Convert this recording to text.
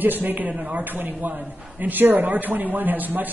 Just making it an R21. And sure, an R21 has much